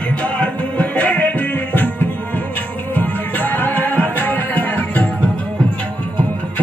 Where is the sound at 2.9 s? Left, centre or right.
Left.